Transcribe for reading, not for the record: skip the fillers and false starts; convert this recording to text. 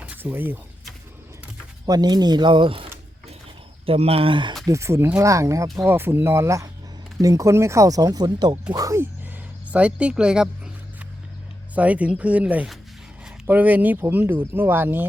สวยอยู่ วันนี้นี่เรา จะมาดูดฝุ่นข้างล่างนะครับ เพราะว่าฝุ่นนอนละ หนึ่งคนไม่เข้าสองฝนตกอุ้ย ใสติ๊กเลยครับ ใสถึงพื้นเลย บริเวณนี้ผมดูดเมื่อวานนี้